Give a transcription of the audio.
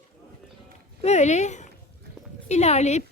Böyle ilerleyip.